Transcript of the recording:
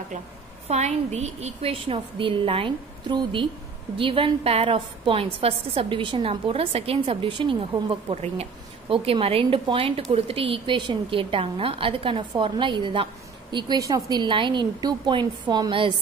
பார்க்கலாம். Find the equation of the line through the given pair of points. First subdivision நான் போடுறேன், second subdivision நீங்கள் homework போடுறீங்க. ஓகேம்மா, ரெண்டு பாயிண்ட் கொடுத்துட்டு ஈக்குவேஷன் கேட்டாங்கன்னா அதுக்கான ஃபார்முலா இதுதான். Equation of the line in two point form is.